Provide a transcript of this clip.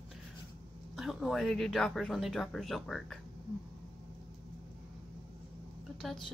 I don't know why they do droppers when the droppers don't work. But that's